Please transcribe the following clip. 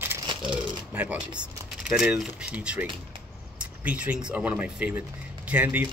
My apologies. That is peach ring. Peach rings are one of my favorite candy.